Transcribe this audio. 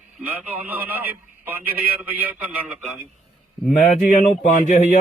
میں تہانوں نا جی 5000 روپیہ گھلن لگا جی۔ میں جی ایہنوں 5000۔